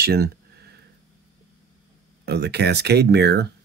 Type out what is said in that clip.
Of the Cascade mirror.